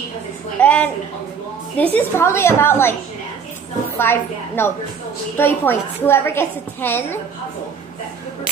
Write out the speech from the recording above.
And this is probably about like 5, no, 3 points. Whoever gets a 10.